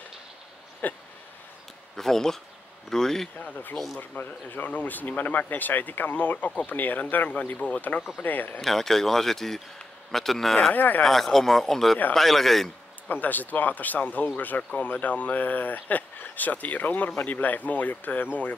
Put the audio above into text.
De vlonder, bedoel je? Ja, de vlonder, maar zo noemen ze het niet, maar dat maakt niks uit. Die kan mooi ook op en neer en daarom gaan die boten ook op en neer. Hè? Ja, kijk, want daar zit hij met een haak om de pijler heen. Want als het waterstand hoger zou komen, dan zat hij hieronder, maar die blijft mooi op.